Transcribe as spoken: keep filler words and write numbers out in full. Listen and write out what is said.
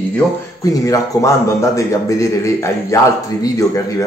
Video, quindi mi raccomando, andatevi a vedere le, gli altri video che arriveranno.